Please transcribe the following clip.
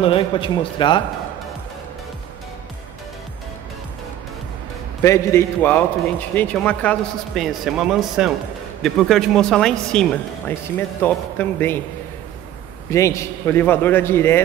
Panorâmico para te mostrar. Pé direito alto, gente. Gente, é uma casa suspensa, é uma mansão. Depois eu quero te mostrar lá em cima. Lá em cima é top também. Gente, o elevador dá direto.